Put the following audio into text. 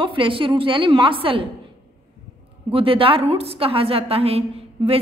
Flashy roots यानी मासल गुद्देदार roots कहा जाता है।